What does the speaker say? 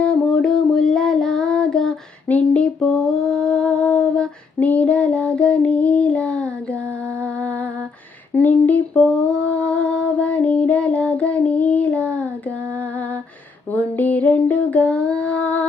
మూడు ముళ్ళలాగా నిండిపోవ నీడలాగా నీలాగా, నిండిపోవ నీడలాగా నీలాగా, ఉండి రెండుగా.